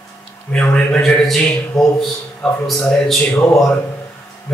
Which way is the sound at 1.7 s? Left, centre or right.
Centre.